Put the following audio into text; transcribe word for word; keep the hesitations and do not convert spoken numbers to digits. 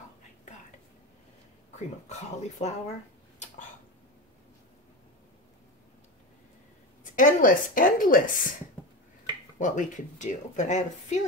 Oh my God. Cream of cauliflower. Oh. It's endless, endless what we could do. But I have a feeling.